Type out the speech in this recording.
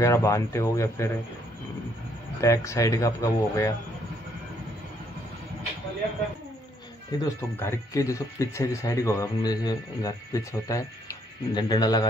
वगैरह बांधते हो या फिर बैक साइड का आपका वो हो गया। ठीक दोस्तों, घर के जैसे पीछे की साइड का होगा, अपने जैसे घर के पीछे होता है डंडा लगा।